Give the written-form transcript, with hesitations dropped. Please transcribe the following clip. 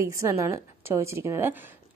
Reason എന്നാണ് ചോദിച്ചിരിക്കുന്നത്.